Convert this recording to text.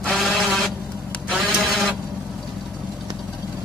(no speech)